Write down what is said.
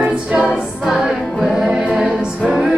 Just like whispers.